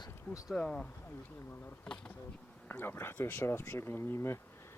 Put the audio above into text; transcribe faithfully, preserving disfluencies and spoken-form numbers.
Puste, a, a już nie ma larw, to jest założone. Dobra, to jeszcze raz przeglądnijmy.